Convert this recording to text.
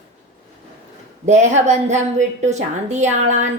ദേഹബന്ധം വിട്ടു ശാന്തിയാളാൻ.